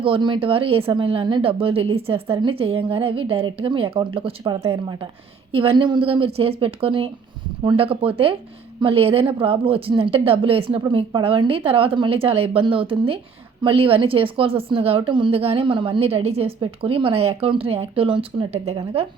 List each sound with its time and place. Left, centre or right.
0.0 s a woman's voice: centre